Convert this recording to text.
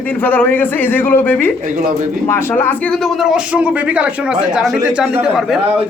তিন ফেদার হয়ে গেছে। এই যেগুলো বেবি, এগুলো বেবি। মাশাআল্লাহ। আজকে কিন্তু বন্ধুরা অসংখ্য বেবি কালেকশন আছে, যারা নিতে চান নিতে পারবেন।